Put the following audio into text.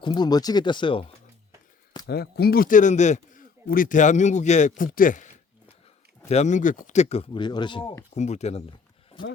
군불 멋지게 뗐어요. 예? 군불 떼는데 우리 대한민국의 국대급 우리 어르신 군불 떼는데.